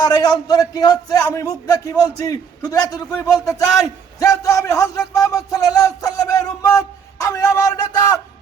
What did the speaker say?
এই অন্তরে কি হচ্ছে, আমি মুখ দিয়ে কি বলছি, শুধু এতটুকুই বলতে চাই, যেহেতু আমি হযরত মুহাম্মদ সাল্লাল্লাহু আলাইহি সাল্লামের উম্মত, আমি আমার নেতা।